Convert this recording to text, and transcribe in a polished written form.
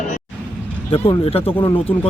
দেখুন, এটা তো কোনো নতুন কথা।